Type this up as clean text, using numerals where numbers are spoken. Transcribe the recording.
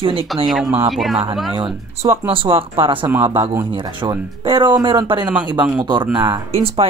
Unique na yung mga pormahan ngayon. Swak na swak para sa mga bagong henerasyon. Pero meron pa rin namang ibang motor na inspired.